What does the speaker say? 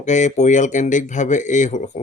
এই পৰিয়ালকেন্দ্ৰিকভাৱে এই।